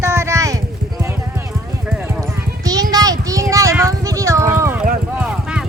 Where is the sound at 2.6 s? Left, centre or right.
Centre.